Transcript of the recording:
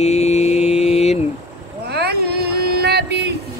والنبي.